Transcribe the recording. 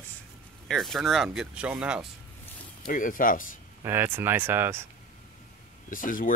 Here, turn around, show them the house. Look at this house. Yeah, it's a nice house. This is where.